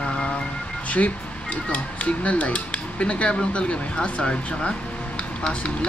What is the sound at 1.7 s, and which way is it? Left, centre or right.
Speech, left.